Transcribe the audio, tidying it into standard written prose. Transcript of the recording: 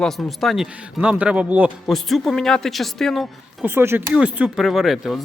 Класному стані. Нам треба було ось цю поміняти частину, кусочок, і ось цю приварити. От.